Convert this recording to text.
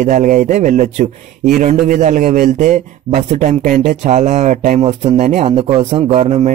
విధాలుగా అయితే వెళ్ళొచ్చు. ఈ రెండు విధాలుగా వెళ్తే బస్సు టైం కంటే చాలా టైం వస్తుందని అందుకోసం గవర్నమెంట్.